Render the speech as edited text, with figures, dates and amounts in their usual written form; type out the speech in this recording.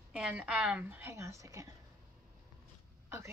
And, hang on a second. Okay.